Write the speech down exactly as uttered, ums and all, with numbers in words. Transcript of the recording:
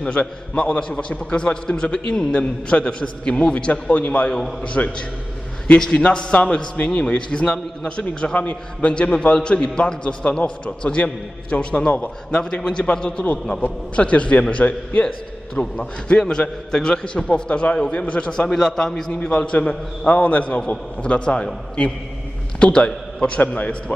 Że ma ona się właśnie pokazywać w tym, żeby innym przede wszystkim mówić, jak oni mają żyć. Jeśli nas samych zmienimy, jeśli z nami, z naszymi grzechami będziemy walczyli bardzo stanowczo, codziennie, wciąż na nowo, nawet jak będzie bardzo trudno, bo przecież wiemy, że jest trudno. Wiemy, że te grzechy się powtarzają, wiemy, że czasami latami z nimi walczymy, a one znowu wracają. I tutaj potrzebna jest